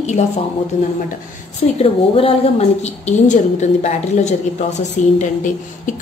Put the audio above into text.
ఇలా ఫామ్ అవుతుంది అనమాట. సో ఇక్కడ ఓవరాల్గా మనకి ఏం జరుగుతుంది, బ్యాటరీలో జరిగే ప్రాసెస్ ఏంటంటే, ఇక్కడ